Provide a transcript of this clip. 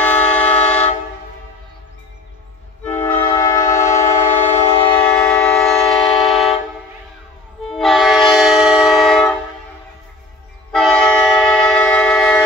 (no speech)